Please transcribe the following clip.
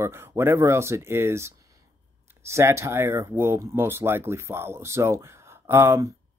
Whatever else it is, satire will most likely follow. So,